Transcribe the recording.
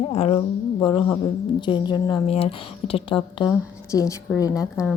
আরও বড় হবে, যে জন্য আমি আর এটা টপটা চেঞ্জ করি না, কারণ।